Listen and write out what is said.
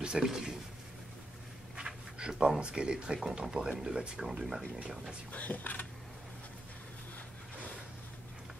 De sa vie divine. Je pense qu'elle est très contemporaine de Vatican II, Marie l'Incarnation.